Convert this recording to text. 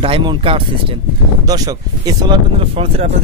Diamond cut system. দর্শক, এই solar প্যানেলের ফ্রন্ট সাইড আপনাদের।